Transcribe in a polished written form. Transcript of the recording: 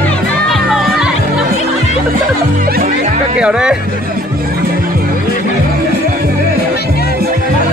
Các kiểu đây.